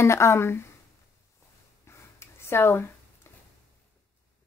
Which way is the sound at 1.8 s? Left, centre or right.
Left.